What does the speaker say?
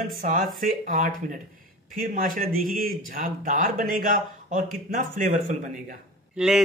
7 से 8 मिनट। फिर माशाल्लाह देखिए ये झागदार बनेगा और कितना फ्लेवरफुल बनेगा। ले।